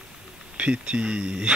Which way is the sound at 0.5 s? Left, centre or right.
Right.